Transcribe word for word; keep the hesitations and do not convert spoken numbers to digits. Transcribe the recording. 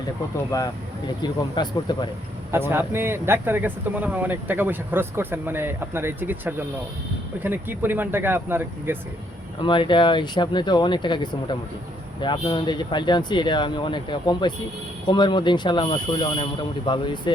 এটা কত বা এটা কীরকম কাজ করতে পারে। আচ্ছা, আপনি ডাক্তারের কাছে তো মনে হয় অনেক টাকা পয়সা খরচ করছেন, মানে আপনার এই চিকিৎসার জন্য ওইখানে কি পরিমাণ টাকা আপনার গেছে? আমার এটা হিসাব নেই, তো অনেক টাকা গেছে মোটামুটি। তাই আপনাদের এই যে ফাইলটা আনছি, এটা আমি অনেক টাকা কম পাইছি, কমের মধ্যে ইনশাল্লাহ আমার শরীরে অনেক মোটামুটি ভালো হয়েছে।